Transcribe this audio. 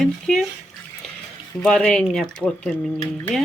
Варення потемніє.